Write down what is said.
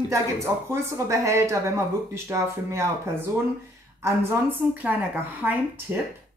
Da gibt es auch größere Behälter, wenn man wirklich da für mehrere Personen. Ansonsten kleiner Geheimtipp.